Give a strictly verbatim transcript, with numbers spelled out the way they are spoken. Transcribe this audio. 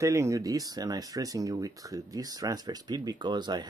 Telling you this and I'm stressing you with this transfer speed because I